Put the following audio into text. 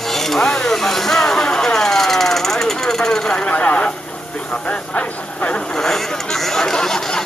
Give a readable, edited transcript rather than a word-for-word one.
はい、バレルから入りました。すいません。はい、失敗です。